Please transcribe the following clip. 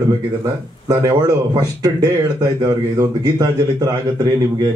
ಹೇಳ್ಬೇಕು ಇದನ್ನ. ನಾನು ಯಾವಾಗಲೂ ಫಸ್ಟ್ ಡೇ ಹೇಳ್ತಾ ಇದ್ದೆ ಅವ್ರಿಗೆ, ಇದೊಂದು ಗೀತಾಂಜಲಿ ತರ ಆಗತ್ರಿ ನಿಮ್ಗೆ.